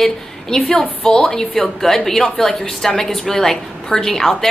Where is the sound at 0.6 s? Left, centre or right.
Centre.